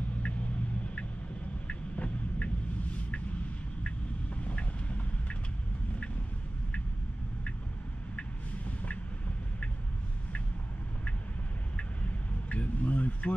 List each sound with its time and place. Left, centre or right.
1.7 s vehicle: left
4.4 s vehicle: left
8.2 s vehicle: left
12.4 s a sound: left